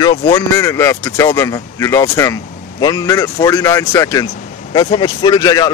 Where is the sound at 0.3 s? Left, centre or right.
Centre.